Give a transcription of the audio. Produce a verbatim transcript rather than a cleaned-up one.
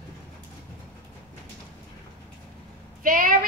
Very.